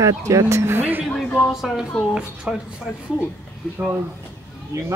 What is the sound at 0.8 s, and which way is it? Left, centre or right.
Speech, right.